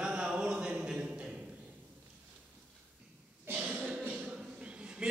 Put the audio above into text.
Orden del Temple.